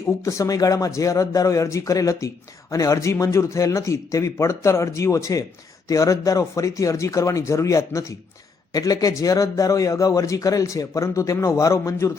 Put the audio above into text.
ઉક્ત સમયગાળામાં જે અરજદારોએ અરજી કરેલ હતી અને અરજી મંજૂર થયેલ નથી તેવી પડતર અરજીઓ છે, તે અરજદારો ફરીથી અરજી કરવાની જરૂરિયાત નથી. એટલે કે જે અરજદારોએ અગાઉ અરજી કરેલ છે પરંતુ તેમનો વારો મંજૂર